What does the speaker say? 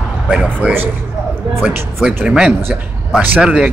Pero fue tremendo. O sea, pasar de